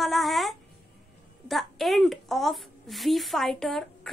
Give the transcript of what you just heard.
वाला है the end of V Fighter.